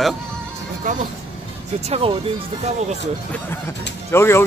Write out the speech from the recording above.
제 차가 어디인지도 까먹었어요. 여기.